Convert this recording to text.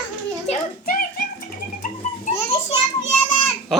Çabuk çabuk çabuk. Yarış yapmayalım.